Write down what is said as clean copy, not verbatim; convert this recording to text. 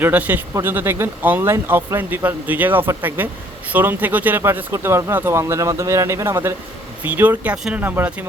ভিডিওটা শেষ পর্যন্ত দেখবেন। অনলাইন অফলাইন দুই জায়গায় অফার থাকবে। শোরুম থেকেও চাইলে পারচেস করতে পারবেন অথবা অনলাইনের মাধ্যমে এরা নেবেন। আমাদের ভিডিওর ক্যাপশনের নাম্বার আছে।